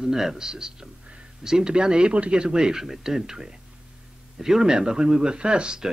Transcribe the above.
The nervous system. We seem to be unable to get away from it, don't we? If you remember, when we were first